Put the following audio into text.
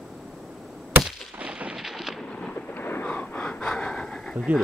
下げる。